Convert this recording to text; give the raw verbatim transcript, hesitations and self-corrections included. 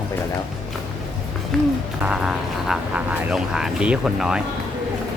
ไปกันแล้ว อ่า ลงหานดีคนน้อย